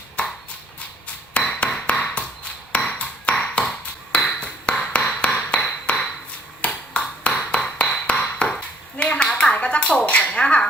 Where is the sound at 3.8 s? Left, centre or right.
Left.